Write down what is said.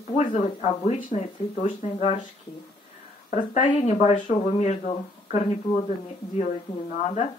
Использовать обычные цветочные горшки. Расстояние большого между корнеплодами делать не надо.